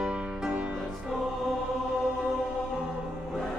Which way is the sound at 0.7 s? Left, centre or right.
Centre.